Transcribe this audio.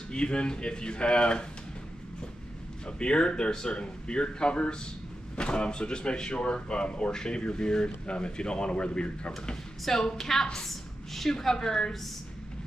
Even if you have a beard, there are certain beard covers. So just make sure, or shave your beard if you don't want to wear the beard cover. So caps, shoe covers.